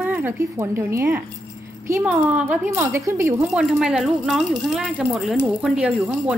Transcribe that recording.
ากเลยพี่ฝนเดี๋ยวนี้ พี่หมอกแล้วพี่หมอกจะขึ้นไปอยู่ข้างบนทำไมล่ะลูกน้องอยู่ข้างล่างจะหมดเหลือหนูคนเดียวอยู่ข้างบน